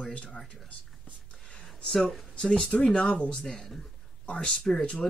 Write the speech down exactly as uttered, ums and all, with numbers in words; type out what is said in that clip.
Voyage to Arcturus. So, so these three novels then are spiritual.